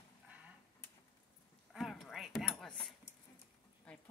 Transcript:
All right, that was my.